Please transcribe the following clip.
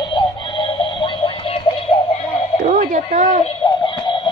Tuh jatuh.